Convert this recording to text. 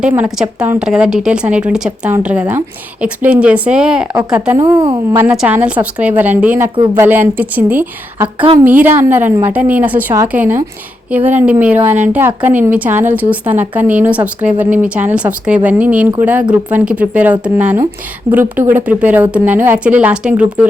మనకు చెప్తా ఉంటారు కదా, డీటెయిల్స్ అనేటువంటి చెప్తా ఉంటారు కదా, ఎక్స్ప్లెయిన్ చేసే ఒక అతను మన ఛానల్ సబ్స్క్రైబర్ అండి. నాకు భలే అనిపించింది. అక్క మీరా అన్నారనమాట. నేను అసలు షాక్ అయినా, ఎవరండి మీరు అని అంటే, అక్క నేను మీ ఛానల్ చూస్తాను అక్క, నేను సబ్స్క్రైబర్ని, మీ ఛానల్ సబ్స్క్రైబర్ని, నేను కూడా గ్రూప్ 1కి ప్రిపేర్ అవుతున్నాను, గ్రూప్ 2 కూడా ప్రిపేర్ అవుతున్నాను. Actually last time group 2